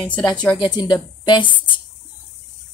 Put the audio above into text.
So that you're getting the best.